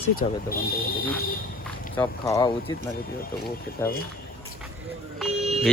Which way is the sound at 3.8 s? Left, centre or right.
Centre.